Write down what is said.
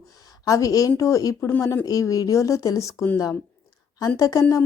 అవి ఏంటో ఇప్పుడు మనం ఈ వీడియోలో తెలుసుకుందాం. అంతకన్నా